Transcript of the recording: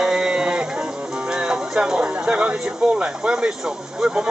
Diciamo 6 di cipolle, poi ho messo due pomodori.